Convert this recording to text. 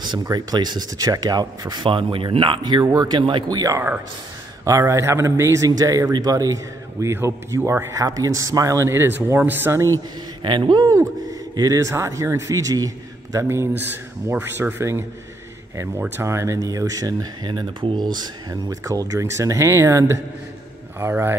Some great places to check out for fun when you're not here working like we are. All right, have an amazing day, everybody. We hope you are happy and smiling. It is warm, sunny, and woo, it is hot here in Fiji. But that means more surfing and more time in the ocean and in the pools and with cold drinks in hand. All right.